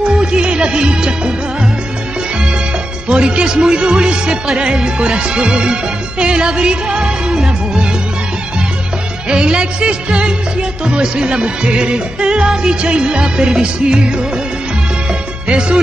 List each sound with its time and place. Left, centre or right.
0.2 s music: right
3.1 s music: right
9.3 s music: right
12.4 s music: centre
12.8 s music: right
15.4 s music: centre